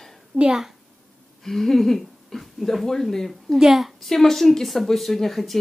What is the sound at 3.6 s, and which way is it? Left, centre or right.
Speech, centre.